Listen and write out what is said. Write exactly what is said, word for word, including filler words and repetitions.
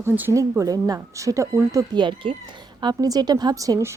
তখন ঝিলিক বলে, না, সেটা উল্টো পিআরকে, আপনি যেটা ভাবছেন।